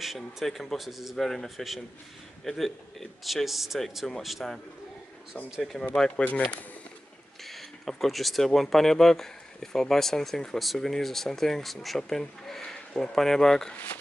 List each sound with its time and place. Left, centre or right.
0.0 s speech: centre
1.1 s speech: centre
3.4 s speech: centre
5.6 s speech: centre
7.4 s a sound: centre
8.5 s speech: centre
10.6 s speech: centre